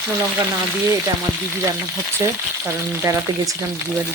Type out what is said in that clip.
লঙ্কা না দিয়ে এটা আমার দিদি রান্না করছে, কারণ বেড়াতে গেছিলাম দিদি বাড়ি।